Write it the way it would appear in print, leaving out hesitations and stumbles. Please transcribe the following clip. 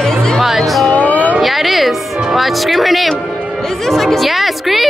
Watch. Yeah, it is. Watch. Scream her name. Is this like a Yeah, scream.